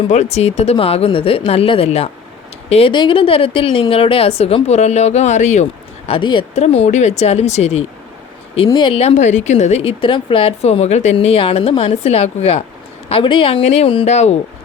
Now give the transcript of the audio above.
ചീത്തതുമാകുന്നത് നല്ലതല്ല. ഏതെങ്കിലും തരത്തിൽ നിങ്ങളുടെ അസുഖം പുറം ലോകം അറിയും. അത് എത്ര മൂടി വെച്ചാലും ശരി. ഇന്ന് എല്ലാം ഭരിക്കുന്നത് ഇത്തരം പ്ലാറ്റ്ഫോമുകൾ തന്നെയാണെന്ന് മനസ്സിലാക്കുക. അവിടെ അങ്ങനെ ഉണ്ടാവൂ.